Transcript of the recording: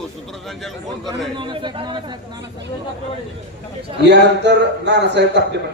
सूत्रसंचालन कोण कर रहे? यानंतर नानासाहेब तापटे.